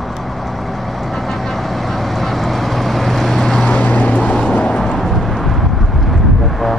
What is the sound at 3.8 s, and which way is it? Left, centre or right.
Vehicle, left.